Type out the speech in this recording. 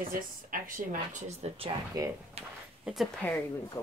This actually matches the jacket. It's a periwinkle.